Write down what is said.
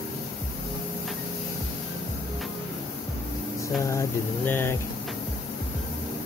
Side, do the neck.